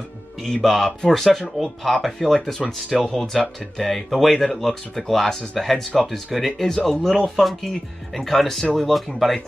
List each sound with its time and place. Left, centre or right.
0.4 s speech: centre